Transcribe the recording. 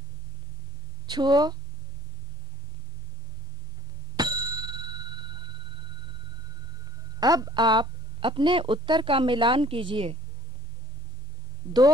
छुओ। अब आप अपने उत्तर का मिलान कीजिए। 2।